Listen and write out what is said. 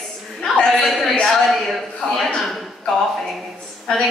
No, That's like the reality of college golfing. I think.